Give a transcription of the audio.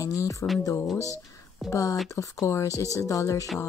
Any from those, but of course it's a dollar shop.